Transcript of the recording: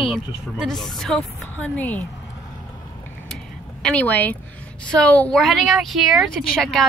That is so funny. Anyway, so we're heading out here to check out.